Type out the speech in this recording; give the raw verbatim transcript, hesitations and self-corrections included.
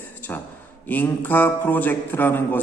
자, 잉카 프로젝트라는 것.